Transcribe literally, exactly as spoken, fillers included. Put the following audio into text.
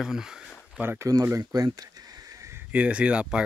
Para que uno lo encuentre y decida pagar.